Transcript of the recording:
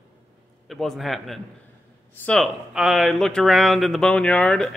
It wasn't happening. So I looked around in the boneyard.